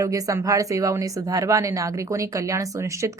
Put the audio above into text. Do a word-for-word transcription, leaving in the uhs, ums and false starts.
આરોગ્ય સંભાળ સેવાઓને સુધારવા અને નાગરિકોની કલ્યાણ સુનિશ્ચિત.